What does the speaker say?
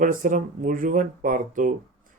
സംവത്സരം മുഴുവൻ പാർത്തു.